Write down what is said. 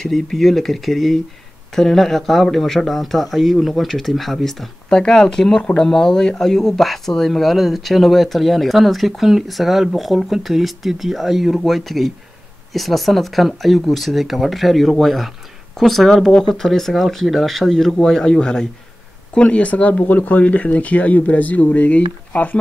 Jiray biyo la karkariyey. Tanina ciqaab dhimasho dhaanta ayay u noqon jirtay maxaabiista. Dagaalkii markuu dhammaaday ayuu u baxsaday magaalada Genoa ee Talyaaniga. Sanadkii 1958-dii ayuu Uruguay tegey. Isla sanadkan ayuu guursaday gabadh reer Uruguay ah. 1959-kii dhalashada Uruguay ayuu helay. 1961-kii ayuu Brazil u wareegay.